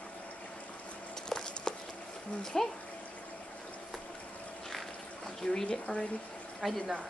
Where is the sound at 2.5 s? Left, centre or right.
Centre.